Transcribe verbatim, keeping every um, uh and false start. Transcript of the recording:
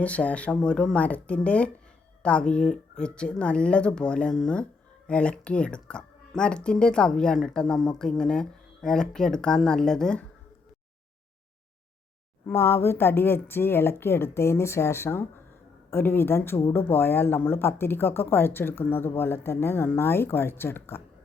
ശേഷം ഒരു മരത്തിന്റെ തവി വെച്ച് നല്ലതുപോലെ ഒന്ന് ഇളക്കിയെടുക്കാം. മരത്തിന്റെ തവിയാണ് കേട്ടോ നമുക്കിങ്ങനെ ഇളക്കിയെടുക്കാൻ നല്ലത്. മാവ് തടി വെച്ച് ഇളക്കിയെടുത്തതിന് ശേഷം ഒരുവിധം ചൂട് പോയാൽ നമ്മൾ പത്തിരിക്കൊക്കെ കുഴച്ചെടുക്കുന്നത് പോലെ തന്നെ നന്നായി കുഴച്ചെടുക്കാം.